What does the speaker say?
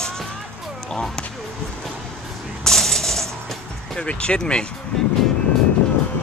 Long. You gotta be kidding me.